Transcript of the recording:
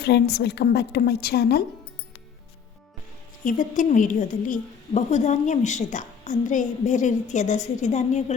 Friends, welcome back to my channel. ಇವತ್ತಿನ ವಿಡಿಯೋದಲ್ಲಿ ಬಹುಧಾನ್ಯ ಮಿಶ್ರಿತ, ಅಂದರೆ ಬೇರೆ ರೀತಿಯಾದ ಸಿರಿಧಾನ್ಯಗಳು.